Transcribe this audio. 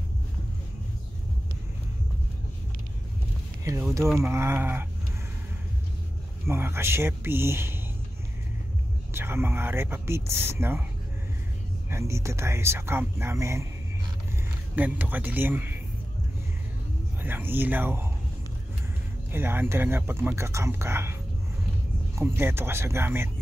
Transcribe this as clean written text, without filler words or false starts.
Hello do mga kashepi, tsaka mga repapits, no? Nandito tayo sa camp namin. Ganito kadilim, walang ilaw. Kailangan talaga pag magka-camp ka, kumpleto ka sa gamit.